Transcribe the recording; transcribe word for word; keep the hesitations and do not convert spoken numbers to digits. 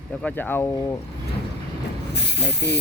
เดี๋ยวก็จะเอา ไมตี้